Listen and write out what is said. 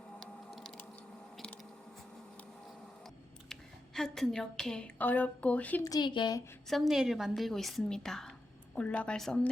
하여튼 이렇게 어렵고 힘들게 썸네일을 만들고 있습니다. 올라갈 썸네일.